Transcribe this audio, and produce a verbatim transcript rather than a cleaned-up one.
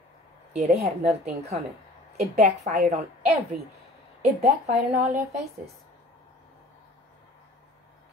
Yeah, they had another thing coming. It backfired on every, it backfired on all their faces.